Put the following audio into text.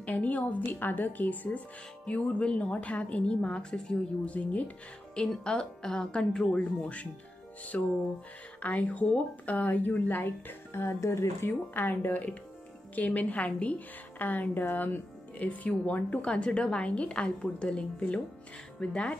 Any of the other cases, you will not have any marks if you're using it in a controlled motion. So I hope you liked the review and it came in handy, and if you want to consider buying it, I'll put the link below. With that,